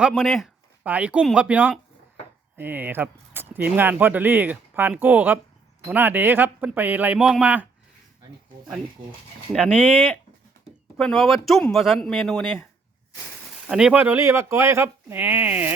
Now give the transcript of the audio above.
ครับมื้อนี้ป่าอีกุ้มครับพี่น้อง นี่ครับ ทีมงานพ่อดอลลี่พานโก้ครับหัวหน้าเดครับเพิ่นไปไหลมองมา อันนี้เพื่อนว่าจุ่มว่าสันเมนูนี้ อันนี้พ่อดอลลี่ว่าก้อยครับนี่